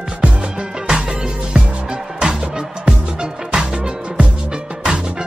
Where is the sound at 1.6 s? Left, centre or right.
Right.